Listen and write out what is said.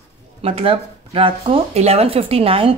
मतलब रात को 11:59।